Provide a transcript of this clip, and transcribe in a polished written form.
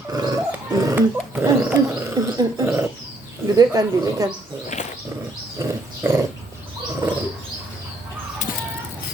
อยู่ด้วยกันอยู่ด้วยกัน